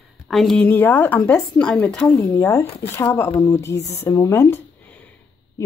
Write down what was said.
Ein Lineal, am besten ein Metalllineal. Ich habe aber nur dieses im Moment.